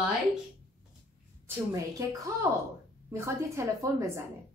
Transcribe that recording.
Like to make a call. می‌خواد یه تلفن بزنه.